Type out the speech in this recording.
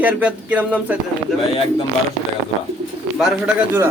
Pair কিরম দাম চাইছেন? ভাই একদম 1200 টাকা জোড়া। 1200 টাকা জোড়া।